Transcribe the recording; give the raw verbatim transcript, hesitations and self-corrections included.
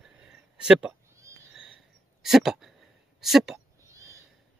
Sipa. Sipa. Sipa.